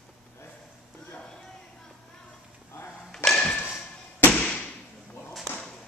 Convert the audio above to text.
Okay? Good job. All right.